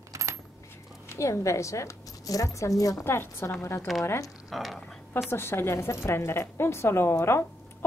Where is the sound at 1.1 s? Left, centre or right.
Left.